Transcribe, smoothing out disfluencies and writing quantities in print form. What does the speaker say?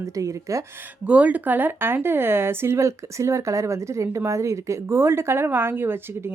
வந்துட்டு இருக்குது. Gold colour and silver colour வந்துட்டு ரெண்டு மாதிரி இருக்குது. கோல்டு கலர் வாங்கி வச்சுக்கிட்டிங்க.